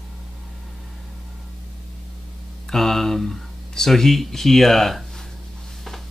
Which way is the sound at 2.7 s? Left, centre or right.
Centre.